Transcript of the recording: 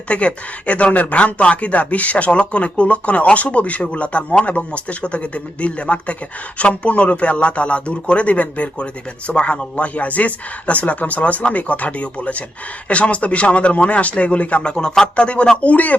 থেকে এ ধরনের ভ্রান্ত আকীদা, বিশ্বাস, অলক্ষণে কুলক্ষণে অশুভ বিষয়গুলো তার মন এবং মস্তিষ্ক থেকে, দিল দেমাগ থেকে সম্পূর্ণরূপে আল্লাহ তাআলা দূর করে দিবেন, বের করে দিবেন। সুবহানাল্লাহি আজিজ। রাসূল আকরাম সাল্লাল্লাহু আলাইহি ওয়াসাল্লাম এই কথাটিও বলেছেন। এ সমস্ত বিষয় আমাদের মনে আসলে এগুলিকে আমরা কোনো পাত্তা দিব না, উড়িয়ে।